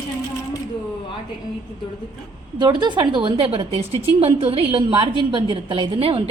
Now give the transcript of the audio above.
ಇದು ದೊಡ್ಡದಕ್ಕೆ? ದೊಡ್ಡದು ಸಣ್ಣದು ಒಂದೇ ಬರುತ್ತೆ. ಸ್ಟಿಚಿಂಗ್ ಬಂತು ಅಂದರೆ ಇಲ್ಲೊಂದು ಮಾರ್ಜಿನ್ ಬಂದಿರುತ್ತಲ್ಲ, ಇದನ್ನೇ ಒಂದು.